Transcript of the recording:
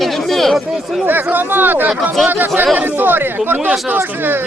Це громада, громада, це територія. Тому я ще раз кажу,